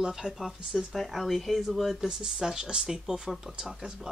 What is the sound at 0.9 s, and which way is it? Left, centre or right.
Speech, centre.